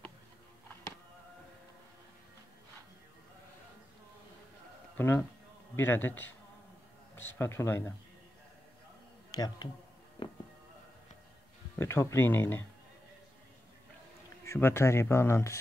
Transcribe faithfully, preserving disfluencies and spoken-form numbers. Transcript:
Bunu bir adet spatula ile yaptım. Ve toplu iğne ile şu batarya bağlantısı.